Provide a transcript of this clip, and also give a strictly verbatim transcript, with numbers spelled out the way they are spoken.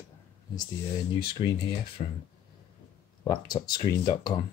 There's the uh, new screen here from laptop screen dot com.